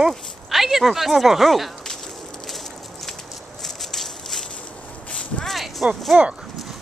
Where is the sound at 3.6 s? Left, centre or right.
Centre.